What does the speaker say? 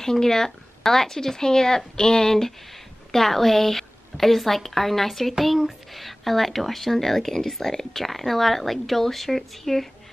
Hang it up. I like to just hang it up, and that way I just like our nicer things. I like to wash it on delicate and just let it dry. And a lot of like Joel shirts here.